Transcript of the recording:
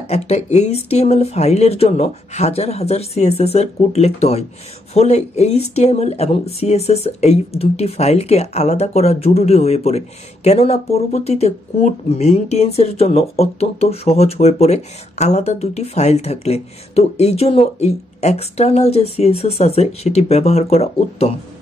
একটা HTML ফাইলের জন্য হাজার হাজার CSS এর কোড লিখতে হয়, ফলে HTML এবং CSS এই দুটি ফাইলকে আলাদা করা জরুরি হয়ে পড়ে, কেননা পরবর্তীতে কোড মেইনটেন্যান্সের জন্য অত্যন্ত সহজ হয়ে পড়ে আলাদা দুটি ফাইল থাকলে। তো এই জন্য এই এক্সটার্নাল যে CSS আছে সেটি ব্যবহার করা উত্তম।